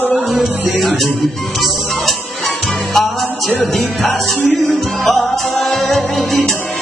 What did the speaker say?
Your feelings until he passes you by.